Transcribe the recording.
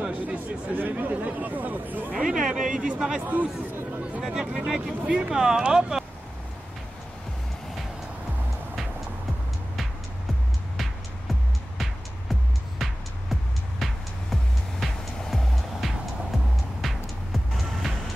Oui, mais ils disparaissent tous. C'est-à-dire que les mecs, ils me filment, hop.